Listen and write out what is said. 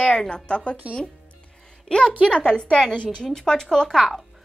Externa, toco aqui. E aqui na tela externa, gente, a gente pode colocar.